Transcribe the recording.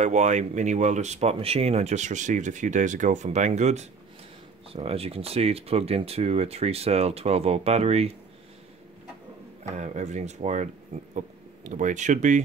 Miniwelder spot machine I just received a few days ago from Banggood. So as you can see, it's plugged into a 3-cell 12-volt battery. Everything's wired up the way it should be.